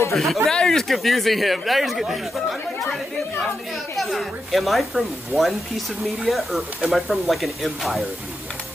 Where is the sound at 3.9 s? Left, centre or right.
Centre.